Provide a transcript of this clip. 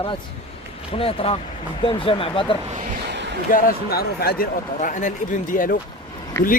قنيطره قدام جامع بدر، الكراج المعروف عادل اوتو، راه أنا الابن ديالو. واللي.